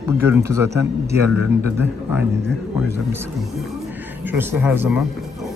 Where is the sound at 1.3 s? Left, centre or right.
Left.